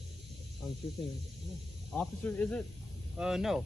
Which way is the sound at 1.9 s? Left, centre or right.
Centre.